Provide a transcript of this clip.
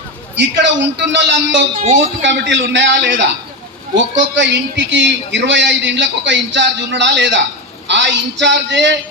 ఇక్కడ ఉంటున్న వాళ్ళందరూ బూత్ కమిటీలు ఉన్నాయా లేదా? ఒక్కొక్క ఇంటికి 25 ఇండ్లకు ఒక ఇన్ఛార్జ్ ఉన్నాడా లేదా? ఆ ఇన్ఛార్జే.